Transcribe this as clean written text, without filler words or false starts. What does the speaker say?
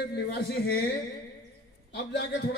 निवासी हैं। अब जाके थोड़ा।